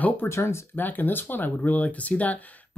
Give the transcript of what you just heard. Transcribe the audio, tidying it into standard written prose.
Hope returns back in this one. I would really like to see that.